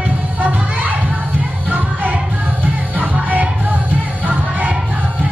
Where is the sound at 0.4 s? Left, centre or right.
Right.